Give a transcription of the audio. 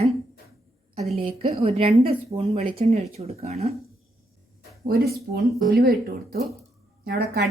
അതിലേക്ക് ഒരു 2 സ്പൂൺ വെളിച്ചെണ്ണ ഒഴിച്ചു കൊടുക്കുകയാണ്. 1 സ്പൂൺ ഉലുവ ഇട്ട് കൊടുത്തു. ഞാൻ അവിടെ.